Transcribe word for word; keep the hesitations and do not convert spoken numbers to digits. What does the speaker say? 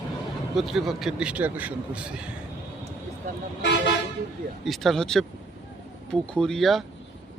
কর্তৃপক্ষের দৃষ্টি আকর্ষণ করছি। স্থান হচ্ছে পুখুরিয়া।